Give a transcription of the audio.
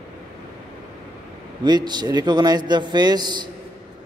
which recognize the face.